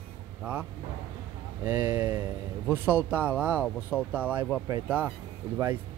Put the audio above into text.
tá? Eu vou soltar lá, ó, vou soltar lá e vou apertar. Ele vai.